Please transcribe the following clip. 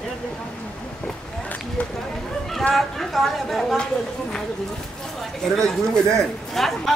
Whatever you going with them.